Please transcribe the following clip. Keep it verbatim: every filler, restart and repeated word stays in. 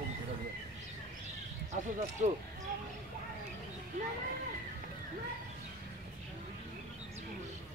আসো যাচ্ছ।